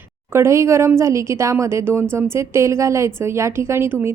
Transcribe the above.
कढई गरम झाली की त्यामध्ये 2 चमचे तेल घालायचं. या ठिकाणी तुम्ही